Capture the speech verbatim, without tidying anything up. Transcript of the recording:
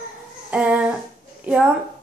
Eh, ja.